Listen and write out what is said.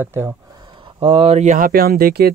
सकते हो। और यहाँ पे हम देखें।